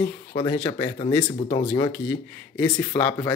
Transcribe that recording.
Quando a gente aperta nesse botãozinho aqui, esse flap vai